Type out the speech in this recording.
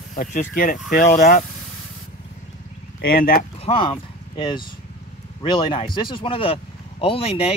Let's just get it filled up. And that pump is really nice. This is one of the only